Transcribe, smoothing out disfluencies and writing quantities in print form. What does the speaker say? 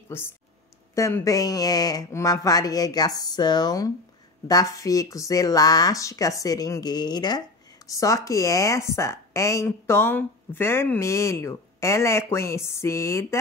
Também é uma variegação da ficus elástica seringueira, só que essa é em tom vermelho. Ela é conhecida.